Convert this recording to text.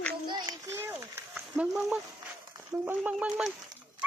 เบิ่งเบิ่งเบิ่งเบิ่งเบิ่งเบิ่งเบิ่งเบิ่ง